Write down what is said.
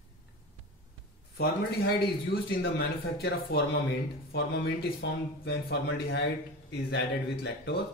Formaldehyde is used in the manufacture of formamint. Formamint is formed when formaldehyde is added with lactose.